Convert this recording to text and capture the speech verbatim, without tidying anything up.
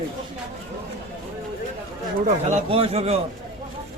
বয়স হবে।